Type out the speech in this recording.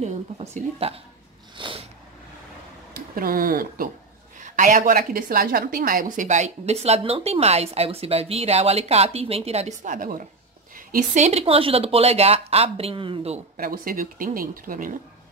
Pra facilitar. Pronto. Aí agora aqui desse lado já não tem mais, você vai... Desse lado não tem mais. Aí você vai virar o alicate e vem tirar desse lado agora. E sempre com a ajuda do polegar, abrindo, pra você ver o que tem dentro também, né?